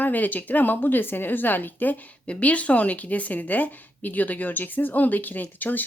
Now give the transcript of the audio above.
Verecektir ama bu deseni özellikle ve bir sonraki deseni de videoda göreceksiniz. Onu da iki renkli çalışacağım.